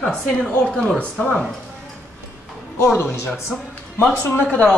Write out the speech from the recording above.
Ha, senin ortan orası, tamam mı? Orada oynayacaksın. Maksimum ne kadar?